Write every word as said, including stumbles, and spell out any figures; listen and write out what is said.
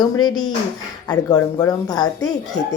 Ready. আর গরম গরম ভাতে খেতে।